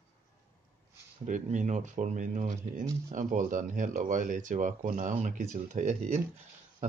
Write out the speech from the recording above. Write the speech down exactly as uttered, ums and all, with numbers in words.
Redmi Note four menu hi in a bol dan het lowai le chiwa ko na na ki jil thai hi in.